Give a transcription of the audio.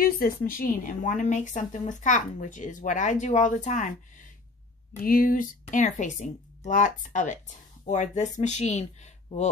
Use this machine and want to make something with cotton, which is what I do all the time, use interfacing, lots of it, or this machine will.